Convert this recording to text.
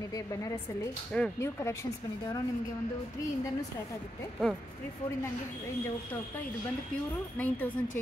ಇದೆ ಬನಾರಸಲ್ಲಿ new collections ಬಂದಿದೆ. ಅವರು ನಿಮಗೆ ಒಂದು 3 ಇಂದನೂ ಸ್ಟಾರ್ಟ್ ಆಗುತ್ತೆ. 3-4 ಇಂದ ಹಂಗೆ ರೇಂಜ್ ಹೋಗ್ತಾ ಹೋಗ್ತಾ ಇದು ಬಂದು ಪ್ಯೂರು 9000.